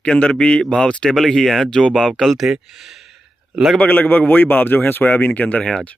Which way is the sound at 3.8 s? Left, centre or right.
Left.